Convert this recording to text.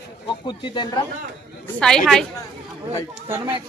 ఒక కుర్చీ తినరా. Sai, hi.